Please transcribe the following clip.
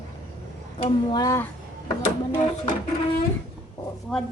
તો મોડા બનાવશું.